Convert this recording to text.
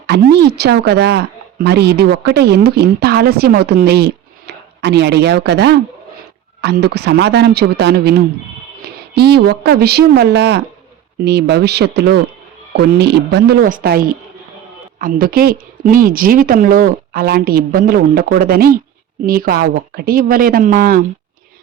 అన్నీ ఇచ్చావు కదా, మరి ఇది ఒక్కటే ఎందుకు ఇంత ఆలస్యమవుతుంది అని అడిగావు కదా, అందుకు సమాధానం చెబుతాను విను. ఈ ఒక్క విషయం వల్ల నీ భవిష్యత్తులో కొన్ని ఇబ్బందులు వస్తాయి. అందుకే నీ జీవితంలో అలాంటి ఇబ్బందులు ఉండకూడదని నీకు ఆ ఒక్కటి ఇవ్వలేదమ్మా.